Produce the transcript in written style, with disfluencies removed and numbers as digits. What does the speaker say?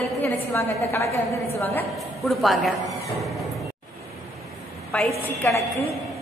என்ன செய்வாங்க, இந்த கணக்கை வந்து என்ன செய்வாங்க, கொடுப்பாங்க. பயிற்சி கணக்கு.